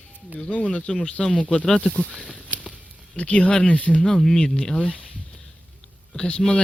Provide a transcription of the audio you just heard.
І знову на цьому ж самому квадратику такий гарний сигнал мідний, але якась маленька.